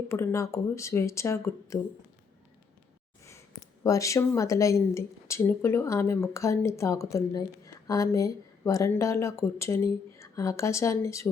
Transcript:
ఇప్పుడు నాకు స్వేచ్ఛ గుర్తు. వర్షం మొదలయింది. చినుకులు ఆమె ముఖాన్ని తాకుతున్నాయి. ఆమె వరండాలో కూర్చుని ఆకాశాన్ని.